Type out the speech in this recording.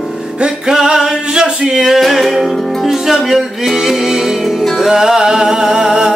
Calla si ella me olvida.